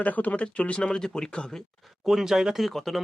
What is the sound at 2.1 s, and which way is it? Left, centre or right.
Speech, centre.